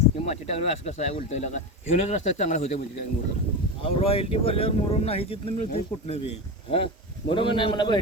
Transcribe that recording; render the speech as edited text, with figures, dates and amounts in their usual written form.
हे माती टाकलं असं कसं आहे उलटायला का हेनच रस्ता चांगला होते म्हणजे काय मुरुम. अहो, रॉयल्टी भरल्यावर मुरुम नाही तिथनं मिळतोय कुठनं बी. हां, बरोबर नाही मला.